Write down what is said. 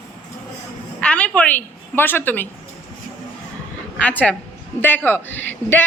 আমি পড়ি, বসো তুমি। আচ্ছা দেখো।